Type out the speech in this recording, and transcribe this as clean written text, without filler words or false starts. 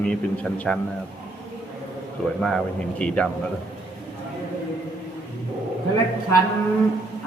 นี้เป็นชั้นๆนะครับ สวยมากเป็นหินสีดำแล้ว เขาเรียกชั้น